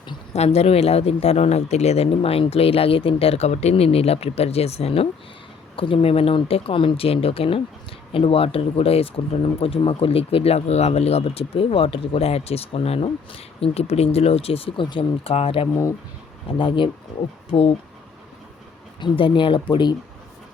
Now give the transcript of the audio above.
అందరూ ఎలా తింటారో నాకు తెలియదండి, మా ఇంట్లో ఇలాగే తింటారు కాబట్టి నేను ఇలా ప్రిపేర్ చేశాను. కొంచెం ఏమైనా ఉంటే కామెంట్ చేయండి, ఓకేనా. అండ్ వాటర్ కూడా వేసుకుంటున్నాం, కొంచెం మాకు లిక్విడ్ లాగా కావాలి కాబట్టి చెప్పి వాటర్ కూడా యాడ్ చేసుకున్నాను. ఇంక ఇప్పుడు ఇందులో వచ్చేసి కొంచెం కారము, అలాగే ఉప్పు, ధనియాల పొడి.